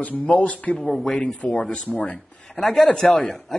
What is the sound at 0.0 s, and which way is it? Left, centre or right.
Speech, left.